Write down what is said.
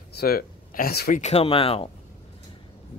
So as we come out,